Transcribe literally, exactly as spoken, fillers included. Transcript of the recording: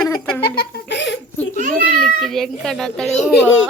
ನೋಡ್ರಿ, ಲಿಕ್ಕಿದ್ ಹೆಂಗ್ ಕಾಣತ್ತಾಳೆ ಹೂವ.